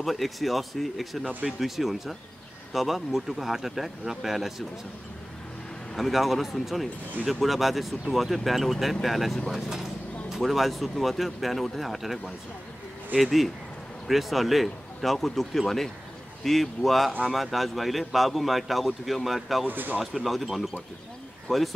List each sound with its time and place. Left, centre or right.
0.0 s speech: centre
5.9 s speech: centre
13.2 s speech: centre
19.7 s speech: right
20.0 s speech: centre